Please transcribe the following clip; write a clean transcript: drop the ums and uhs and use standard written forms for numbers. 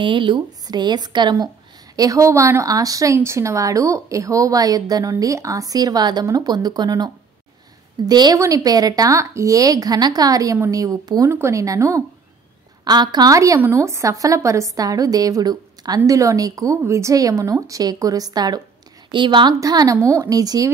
మేలు శ్రేయస్కరము. యెహోవాను ఆశ్రయించినవాడు యెహోవా యొద్ద నుండి ఆశీర్వాదమును పొందుకొనును. దేవుని పేరట ఏ ఘనకార్యము నీవు పూనుకొనినను ఆ కార్యమును సఫలపరుస్తాడు దేవుడు. అందులో నీకు విజయమును చేకూరుస్తాడు. ఈ వాగ్దానము నీ జీవిత.